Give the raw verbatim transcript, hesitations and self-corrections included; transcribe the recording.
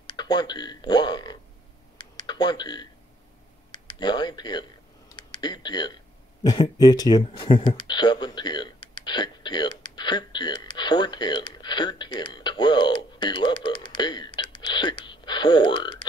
Twenty-one, twenty, nineteen, eighteen, eighteen, seventeen, sixteen, fifteen, fourteen, thirteen, twelve, eleven, eight, six, four.